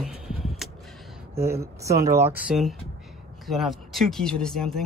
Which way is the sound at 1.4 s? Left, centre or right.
Centre.